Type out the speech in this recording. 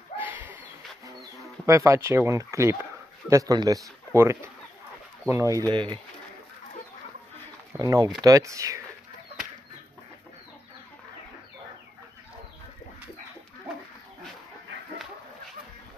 Voi face un clip destul de scurt cu noile noutăți.